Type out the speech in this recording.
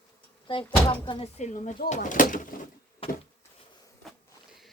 Та як та рамка не сильно медова.